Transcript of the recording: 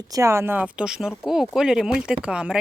Взуття на автошнурку у кольорі мультикам.